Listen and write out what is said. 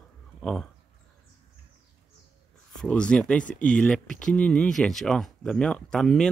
Ó. Florzinha tem. E ele é pequenininho, gente, ó. Tá.